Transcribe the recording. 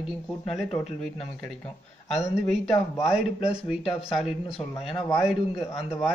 கூட்டினாலே total wait நமக்கு கிடைக்கும். அது வந்து weight of void plus weight of சாலிட்னு சொல்லலாம். ஏன்னா வாய்டுங்க அந்த.